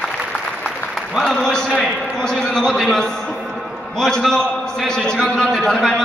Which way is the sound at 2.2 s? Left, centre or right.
Centre.